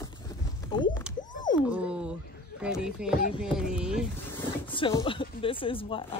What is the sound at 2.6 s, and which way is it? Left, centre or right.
Speech, centre.